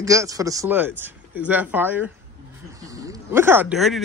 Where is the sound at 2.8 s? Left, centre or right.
Centre.